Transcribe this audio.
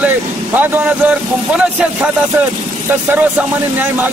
बांधवांना जर कुंपणच शेत खात असेल तर सर्वसामान्य न्याय माग.